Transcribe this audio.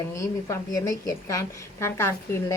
อย่างนี้ มีความเพียรไม่เกียจคร้านทั้งกลางคืนและ